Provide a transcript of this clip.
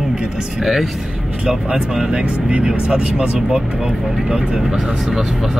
Geht das Video. Echt? Ich glaube, eins meiner längsten Videos. Hatte ich mal so Bock drauf, weil die Leute. Was hast du